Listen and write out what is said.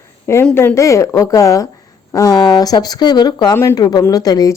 ఏమిటంటే ఒక subscriber comment రూపంలో.